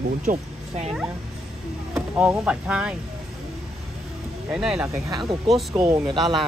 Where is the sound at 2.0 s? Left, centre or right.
Centre.